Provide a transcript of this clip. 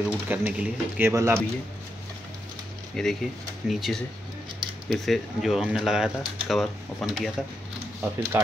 Root करने के लिए केबल आप ये देखिए नीचे से फिर से जो हमने लगाया था कवर ओपन किया था और फिर काट।